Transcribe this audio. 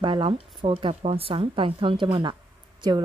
Ba lóng phôi carbon xoắn toàn thân cho mình ạ. Trừ.